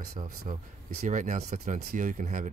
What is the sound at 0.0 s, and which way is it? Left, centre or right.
Speech, right.